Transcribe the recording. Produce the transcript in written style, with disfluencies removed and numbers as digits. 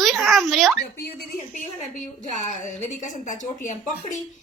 આમ રહ્યો. જો પીયુ દીદી, પીયુ ને પીયુ, જો આ વેદિકા છે ને, તાર ચોટલી આમ પકડી.